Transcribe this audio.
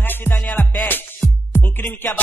Rap Daniela Pérez. Um crime que abalou.